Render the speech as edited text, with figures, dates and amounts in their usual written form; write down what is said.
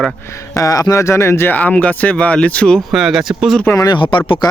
আপনারা জানেন যে আম গাছে বা লিচু গাছে প্রচুর পরিমাণে হপার পোকা।